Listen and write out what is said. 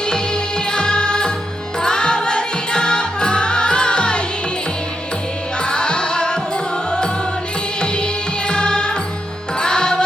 कावरीला पायी आपुलिया.